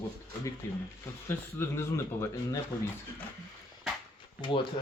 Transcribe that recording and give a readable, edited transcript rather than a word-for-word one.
От, об'єктивно. Тут сюди внизу не повісиш. Вот.